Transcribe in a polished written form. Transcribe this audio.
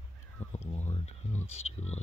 Oh Lord, it's too late.